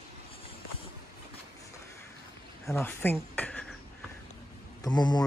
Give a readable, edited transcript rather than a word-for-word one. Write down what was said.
And I think the memorial.